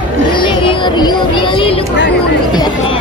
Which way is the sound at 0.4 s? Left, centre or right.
Centre.